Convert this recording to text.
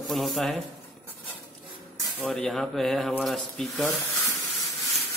Open होता है। और यहाँ पे है हमारा स्पीकर।